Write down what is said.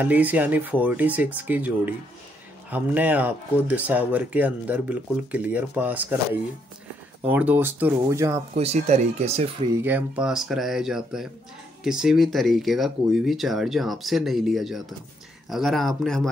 40 यानी 46 की जोड़ी हमने आपको दिसावर के अंदर बिल्कुल क्लियर पास कराई है। और दोस्तों रोज़ आपको इसी तरीके से free game pass कराया जाता है, किसी भी तरीके का कोई भी चार्ज आपसे नहीं लिया जाता। अगर आपने हमारे